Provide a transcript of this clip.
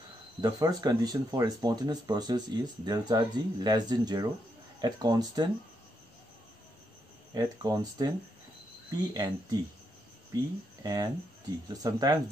The first condition for a spontaneous process is delta G less than 0 at constant P and T. P and T. So sometimes